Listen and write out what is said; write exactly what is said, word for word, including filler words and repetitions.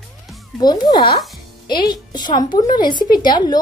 বন্ধুরা, এই সম্পূর্ণ রেসিপিটা লো